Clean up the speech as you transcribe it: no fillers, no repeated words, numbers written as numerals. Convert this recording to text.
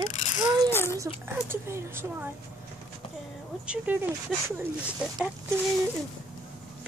Oh yeah, there's some activator slime. And what you do to make this slime, you activate it and.